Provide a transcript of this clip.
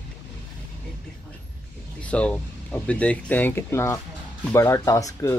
अभी देखते हैं कितना बड़ा टास्क।